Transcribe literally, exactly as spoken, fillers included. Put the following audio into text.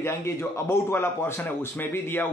जाएंगे, जो अबाउट वाला पोर्शन है उसमें भी दिया।